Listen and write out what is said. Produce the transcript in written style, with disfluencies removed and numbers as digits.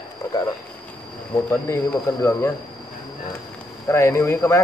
Các bạn ạ. 1 tấn đi với 1 cân đường nhé. Cái này lưu ý các bác.